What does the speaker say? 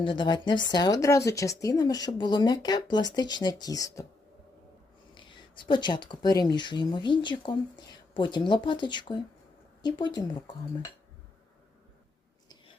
Додавати не все, одразу частинами, щоб було м'яке пластичне тісто. Спочатку перемішуємо вінчиком, потім лопаточкою і потім руками.